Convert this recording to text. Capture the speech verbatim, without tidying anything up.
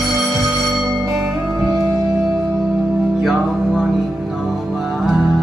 영원히 너와.